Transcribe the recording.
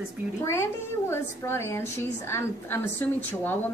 This beauty. Brandy was brought in. She's, I'm assuming Chihuahua.